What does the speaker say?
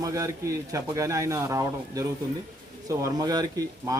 గారికి చెప్పగానే ఆయన రావడం జరుగుతుంది. సో వర్మ గారికి మా